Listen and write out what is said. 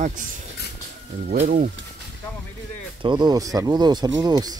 Max, el güero. Todos, saludos, saludos.